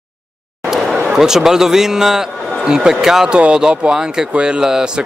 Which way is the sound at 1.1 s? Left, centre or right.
Centre.